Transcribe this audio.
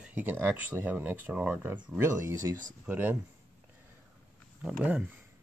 He can actually have an external hard drive. Really easy to put in. Not bad.